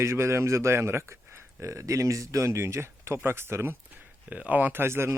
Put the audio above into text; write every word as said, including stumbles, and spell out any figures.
Tecrübelerimize dayanarak e, dilimiz döndüğünce topraksız tarımın e, avantajlarını